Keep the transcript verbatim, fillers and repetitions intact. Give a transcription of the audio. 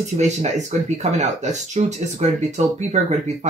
Situation that is going to be coming out. That truth is going to be told. People are going to be